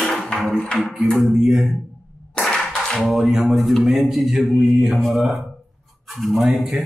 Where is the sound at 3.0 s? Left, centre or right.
Centre.